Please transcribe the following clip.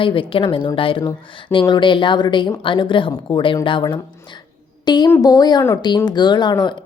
വെക്കണമെന്നുണ്ടായിരുന്നു. നിങ്ങളുടെ എല്ലാവരുടെയും അനുഗ്രഹം കൂടെയുണ്ടാവണം. ടീം ബോയ് ആണോ ടീം ഗേൾ ആണോ?